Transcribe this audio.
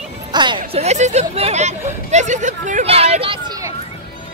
Alright, so this is the blue. This is the blue ride. Yeah, you guys here.